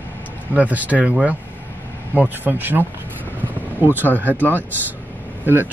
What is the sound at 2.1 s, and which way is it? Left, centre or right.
Speech, right.